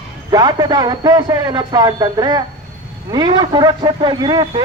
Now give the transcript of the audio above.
ಜಾಥದ ಉದ್ದೇಶ ಏನಪ್ಪಾ ಅಂತಂದ್ರೆ, ನೀವು ಸುರಕ್ಷಿತವಾಗಿರಿ.